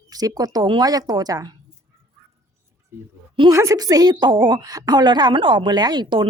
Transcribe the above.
10 กว่าโต งัวจักโตจ้ะ สี่ตัว งัว 14 โต เอาแล้วถ้ามันออกมื้อแลงอีกโต